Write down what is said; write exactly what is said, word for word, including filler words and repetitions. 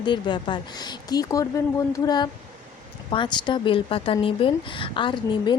ব্যাপার। কি করবেন বন্ধুরা, পাঁচটা বেলপাতা নেবেন আর নেবেন।